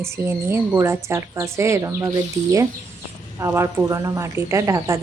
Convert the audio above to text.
মিশিয়ে নিয়ে গোড়ার চারপাশে এরমভাবে দিয়ে আবার পুরোনো মাটিটা ঢাকা।